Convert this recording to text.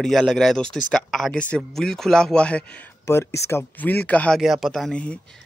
बढ़िया लग रहा है दोस्तों। इसका आगे से व्हील खुला हुआ है, पर इसका व्हील कहाँ गया पता नहीं।